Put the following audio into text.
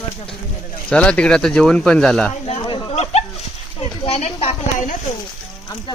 चला तिकडे आता जेवण पण झाला. टाकलाय ना तो.